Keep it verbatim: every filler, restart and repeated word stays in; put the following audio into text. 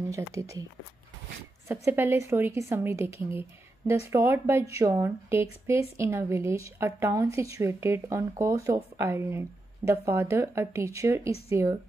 जाते थे। सबसे पहले स्टोरी की समरी देखेंगे। The Start by John takes place in a village, a town situated on coast of Ireland. The father, a teacher, is there.